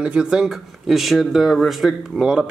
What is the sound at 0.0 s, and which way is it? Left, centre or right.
Speech, centre.